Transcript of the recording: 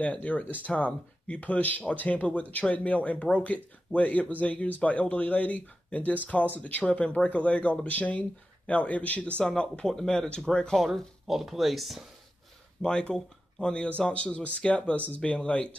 That during this time, you push or tamper with the treadmill and broke it where it was used by elderly lady, and this caused her to trip and break a leg on the machine. However, she decided not to report the matter to Greg Carter or the police. Michael, on the assumptions with scat buses being late.